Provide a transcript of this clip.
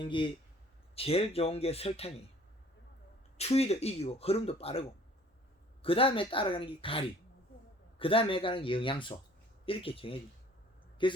게 제일 좋은 게 설탕이에요. 추위도 이기고 흐름도 빠르고, 그 다음에 따라가는 게 가리, 그 다음에 가는 게 영양소, 이렇게 정해집니다. 그래서.